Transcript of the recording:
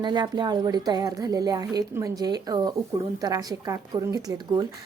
Finally आपल्या आळूवडी तयार झालेले आहेत, म्हणजे उकडून तर असे काप करून घेतलेत गोल.